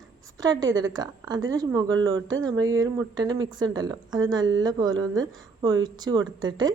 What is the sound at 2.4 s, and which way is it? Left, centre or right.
A woman's voice, centre.